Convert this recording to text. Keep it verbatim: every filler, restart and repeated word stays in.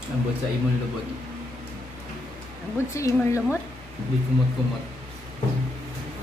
Ambot sa imong lubot. Ambot sa imong lumot. Di kumot-kumot.